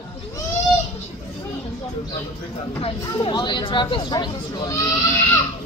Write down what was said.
Molly, it's Rafi's turn at the store.